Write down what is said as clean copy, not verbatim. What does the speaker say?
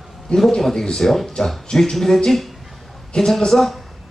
7개만 땡겨주세요. 자, 준비됐지? 괜찮겠어?